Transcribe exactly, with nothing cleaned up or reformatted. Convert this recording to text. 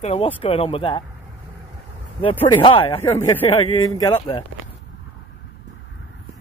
Don't know what's going on with that. They're pretty high. I don't think I can even get up there.